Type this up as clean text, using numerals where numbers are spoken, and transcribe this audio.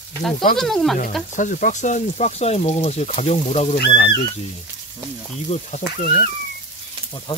나 소주 먹으면 안 될까? 사실 박스 안에 먹으면서 가격 뭐라 그러면 안 되지. 이거 5병이야? 어, 다섯.